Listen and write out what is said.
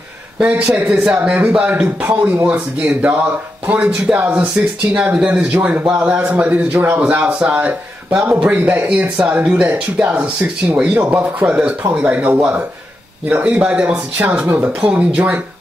Man, check this out, man. We about to do Pony once again, dog. Pony 2016. I haven't done this joint in a while. Last time I did this joint, I was outside. But I'm going to bring it back inside and do that 2016 way. You know, Buff Crud does Pony like no other. You know, anybody that wants to challenge me on the Pony joint,